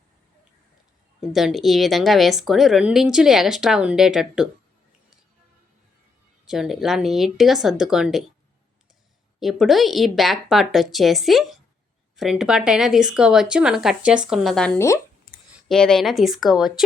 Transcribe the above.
ఇదండి, ఈ విధంగా వేసుకొని 2 ఇంచులు ఎక్స్ట్రా ఉండేటట్టు చూడండి, ఇలా నీట్గా సర్దుకోండి. ఇప్పుడు ఈ బ్యాక్ పార్ట్ వచ్చేసి ఫ్రంట్ పార్ట్ అయినా తీసుకోవచ్చు, మనం కట్ చేసుకున్న దాన్ని ఏదైనా తీసుకోవచ్చు.